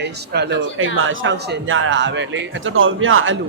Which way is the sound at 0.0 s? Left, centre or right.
Right.